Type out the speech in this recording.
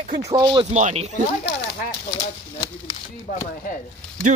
Control his money. But I got a hat collection, as you can see by my head. Dude.